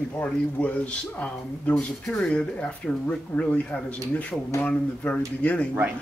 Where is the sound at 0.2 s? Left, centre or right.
Left.